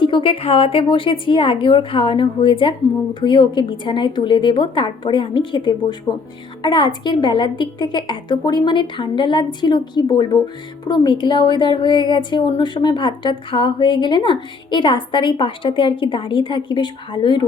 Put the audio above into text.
চিকুকে খাওয়াতে বসেছি, আগে ওর খাওয়ানো হয়ে যাক, মুখ ধুয়ে ওকে বিছানায় তুলে দেব, তারপরে আমি খেতে বসবো। আর আজকের বেলার দিক থেকে এত পরিমাণে ঠান্ডা লাগছিল কি বলবো, পুরো মেঘলা ওয়েদার হয়ে গেছে। অন্য সময় ভাত টাত খাওয়া হয়ে গেলে না এই রাস্তার এই পাশটাতে আর কি দাঁড়িয়ে থাকি, বেশ ভালোই।